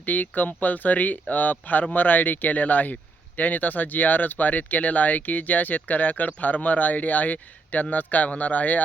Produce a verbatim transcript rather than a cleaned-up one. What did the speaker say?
Compulsory farmer I D केलेला आहे. त्यांनी तसा जी आरच पारित केलेला आहे की ज्या शेतकऱ्याकडे farmer I D आहे त्यांनाच काय होणार आहे.